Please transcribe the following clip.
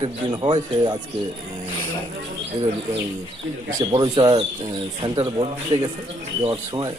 দিন হয় সে আজকে সে বড়ইচড়া সেন্টারে ভোট দিতে গেছে। দেওয়ার সময়।